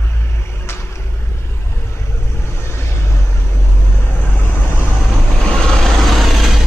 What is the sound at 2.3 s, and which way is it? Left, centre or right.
Vehicle, left.